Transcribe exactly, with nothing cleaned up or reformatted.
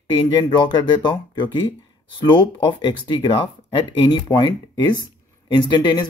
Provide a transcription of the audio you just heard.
Tangent draw कर देता हूं, क्योंकि slope of x t graph at any point is instantaneous.